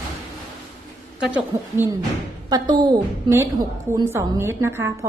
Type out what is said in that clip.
กระจก 6 มิล ประตูเมตร6คูณ2เมตรนะคะ